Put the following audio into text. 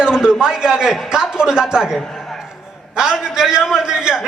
ஒன்று மாய்க்காக காற்றோடு காற்றாக. யாருக்கும் தெரியாம வச்சிருக்க.